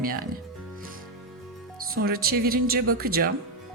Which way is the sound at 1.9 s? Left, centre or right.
Right.